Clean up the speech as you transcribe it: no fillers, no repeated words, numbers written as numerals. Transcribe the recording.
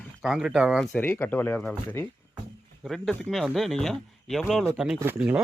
காங்கிரீட்டாக இருந்தாலும் சரி, கட்டு வலையாக இருந்தாலும் சரி, ரெண்டுத்துக்குமே வந்து நீங்கள் எவ்வளோ எவ்வளோ தண்ணி கொடுக்குறீங்களோ.